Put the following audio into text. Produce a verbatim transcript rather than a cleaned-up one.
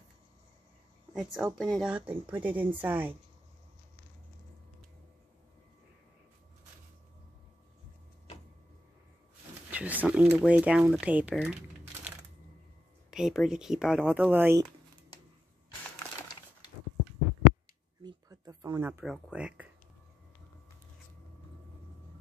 Let's open it up and put it inside. Just something to weigh down the paper. Paper to keep out all the light. Let me put the phone up real quick.